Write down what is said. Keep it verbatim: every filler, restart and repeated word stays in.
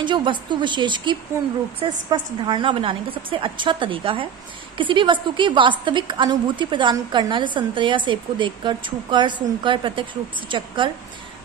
जो वस्तु विशेष की पूर्ण रूप से स्पष्ट धारणा बनाने का सबसे अच्छा तरीका है। किसी भी वस्तु की वास्तविक अनुभूति प्रदान करना, जैसे संतरे या सेब को देखकर, छूकर, सूंघकर, प्रत्यक्ष रूप से चखकर।